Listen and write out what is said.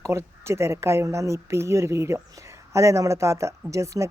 കുറച്ച് തിരക്കായതുകൊണ്ടാണ് ഇപ്പോൾ ഈ ഒരു വീഡിയോ. അതായത് നമ്മുടെ താത്ത ജസ്ന.